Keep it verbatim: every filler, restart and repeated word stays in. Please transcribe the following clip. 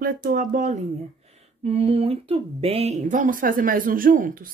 Completou a bolinha. Muito bem! Vamos fazer mais um juntos?